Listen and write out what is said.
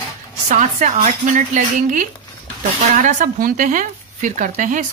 7 से 8 मिनट लगेंगी। तो करारा सा भूनते हैं, फिर करते हैं।